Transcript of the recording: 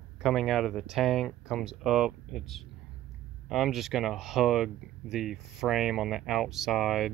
Coming out of the tank, comes up. I'm just gonna hug the frame on the outside.